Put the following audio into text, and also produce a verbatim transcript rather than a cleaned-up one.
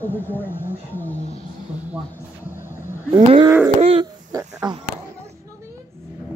Over your emotional needs for once. My emotional needs?